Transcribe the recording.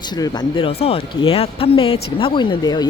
를 만들어서 이렇게 예약 판매 지금 하고 있는데요.